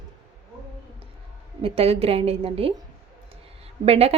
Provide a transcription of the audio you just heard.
మెత్తగా గ్రైండ్ అయిందండి. బెండకాయ.